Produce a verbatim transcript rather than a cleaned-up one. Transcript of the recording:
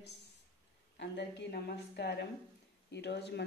అందరికీ నమస్కారం. ఈరోజు మన